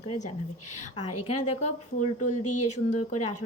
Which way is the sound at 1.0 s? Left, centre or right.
Left.